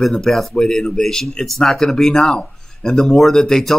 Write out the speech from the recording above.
Been the pathway to innovation. It's not going to be now. And the more that they tell